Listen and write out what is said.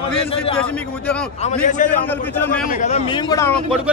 Clean sweep చేసి మీకు ఉద్యోగం కల్పించడం మేము కదా. మేము కూడా ఆమె కొడుకు.